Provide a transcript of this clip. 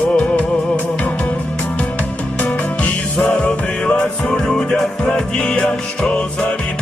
І зародилась у людях надія, що за